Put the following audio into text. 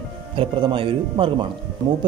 ഫലപ്രദമായൊരു മാർഗമാണ്. മൂപ്പ്.